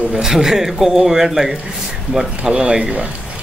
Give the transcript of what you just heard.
আচলতে ক'ব ৱেৰ্ড লাগে, বাট ভাল নালাগে কিবা।